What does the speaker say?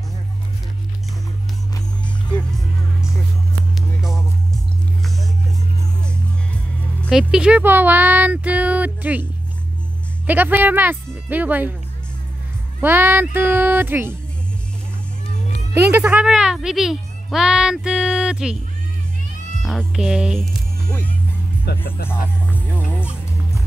Here. Here. Ang ikaw habo. Okay, picture po. 1, 2, 3. Take off your mask, baby boy. 1, 2, 3. Tingin ka sa camera, baby. 1, 2, 3. Okay. Uy! Tapang niyo.